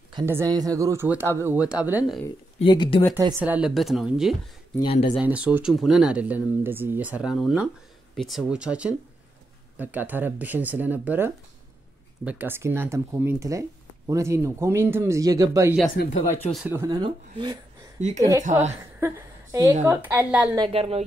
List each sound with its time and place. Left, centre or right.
0.1 s speech: centre
2.6 s speech: left
3.2 s speech: centre
4.8 s speech: left
5.1 s speech: centre
16.0 s speech: left
16.6 s speech: centre
18.4 s speech: right
18.9 s a woman's voice: centre
20.5 s speech: right